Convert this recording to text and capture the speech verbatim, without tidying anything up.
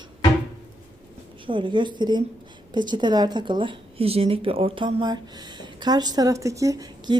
Şöyle göstereyim. Peçeteler takılı. Hijyenik bir ortam var. Karşı taraftaki.